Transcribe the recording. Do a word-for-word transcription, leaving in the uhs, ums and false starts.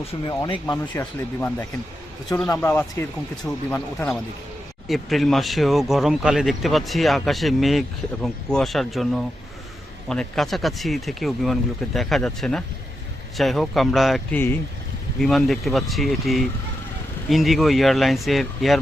মৌসুমে অনেক মানুষই আসলে বিমান দেখেন। তো চলুন আমরা আজকে এরকম কিছু বিমান ওঠানামা দেখি। এপ্রিল মাসেও গরমকালে দেখতে পাচ্ছি আকাশে মেঘ এবং কুয়াশার জন্য অনেক কাছাকাছি থেকেও বিমানগুলোকে দেখা যাচ্ছে না। যাই হোক, আমরা একটি বিমান দেখতে পাচ্ছি, এটি ইন্ডিগো এয়ারলাইন্সের এয়ার।